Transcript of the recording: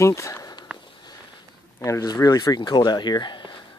And it is really freaking cold out here.